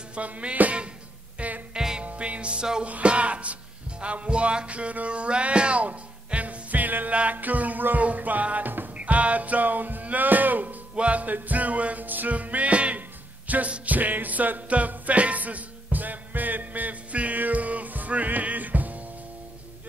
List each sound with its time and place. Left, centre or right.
0.1 s music: right
1.7 s music: centre
2.0 s music: right
7.1 s music: right